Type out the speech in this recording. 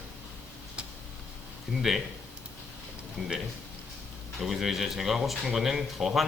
근데 여기서 이제 제가 하고 싶은 거는 더한.